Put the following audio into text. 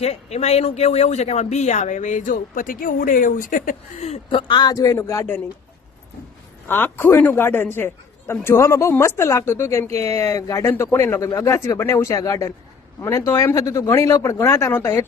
છે. એમાં એનું કેવું એવું છે કે એમાં બી આવે. હવે એ જો ઉપરથી કેવું ઉડે એવું છે. તો આ જો એનું ગાર્ડનિંગ, આખું એનું ગાર્ડન છે. આમ જોવામાં બહુ મસ્ત લાગતું હતું, કેમ કે ગાર્ડન તો કોને ન ગમે? અગાસી બનાવ્યું છે આ ગાર્ડન. મને તો એમ થતું હતું ગણી લઉં, પણ ગણાતા નહોતા.